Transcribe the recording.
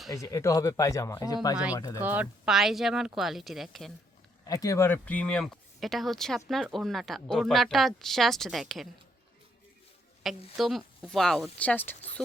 এই যে এটা হবে পায়জামা, এই যে পায়জামাটা দেখেন, গড, পায়জামার কোয়ালিটি দেখেন, একেবারে প্রিমিয়াম। এটা হচ্ছে আপনার ওড়নাটা, দোপাট্টা। ওড়নাটা জাস্ট দেখেন, একদম ওয়াও, জাস্ট।